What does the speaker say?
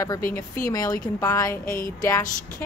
Being a female, you can buy a dash cam.